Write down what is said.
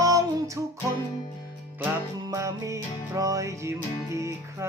องทุกคน กลับมามีรอยยิ้มอีกครั้ง